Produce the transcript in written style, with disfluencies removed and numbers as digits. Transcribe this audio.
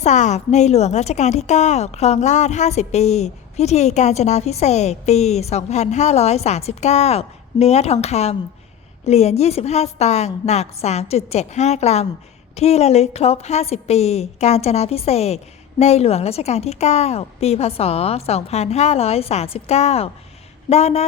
สาบในหลวงรัชกาลที่ 9 ครองราชย์ 50 ปี พิธีกาญจนาภิเษกปี 2539 เนื้อทองคำ เหรียญ 25 สตางค์ หนัก 3.75 กรัม ที่ระลึกครบ 50 ปี กาญจนาภิเษกในหลวงรัชกาลที่ 9 ปีพ.ศ. 2539 ด้านหน้า